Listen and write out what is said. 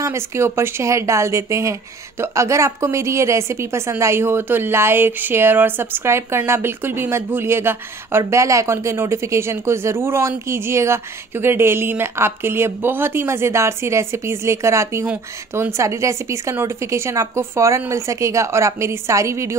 हम इसके ऊपर शहद डाल देते हैं। तो अगर आपको मेरी ये रेसिपी पसंद आई हो तो लाइक, शेयर और सब्सक्राइब करना बिल्कुल भी मत भूलिएगा और बेल आइकॉन के नोटिफिकेशन को ज़रूर ऑन कीजिएगा, क्योंकि डेली मैं आपके लिए बहुत ही मज़ेदार सी रेसिपीज़ लेकर आती हूँ। तो उन सारी रेसिपीज़ का नोटिफिकेशन आपको फ़ौरन मिल सकेगा और आप मेरी सारी वीडियो।